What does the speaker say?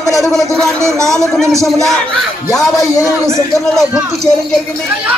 అడుగుల దూరాన్ని 4 నిమిషముల 58 సెకండ్లలో పూర్తి చేయడం జరిగింది.